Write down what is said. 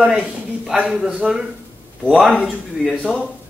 힘이 빠진 것을 보완해주기 위해서.